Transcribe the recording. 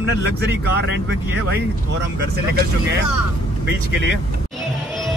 हमने luxury car rent पे की है भाई, और हम घर से निकल चुके हैं बीच के लिए।